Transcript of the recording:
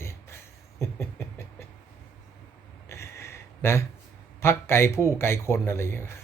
นะ พรรคไก่ผู้ไก่คนอะไรเงี้ย